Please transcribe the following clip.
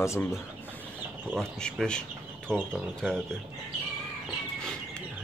Lazımdır. Bu 65 toyuqdan ötəridir.